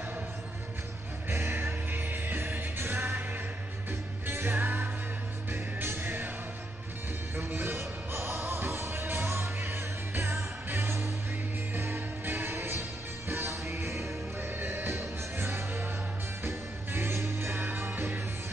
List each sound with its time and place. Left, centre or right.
1.3 s music: right
4.3 s music: right
7.3 s music: right
14.6 s music: right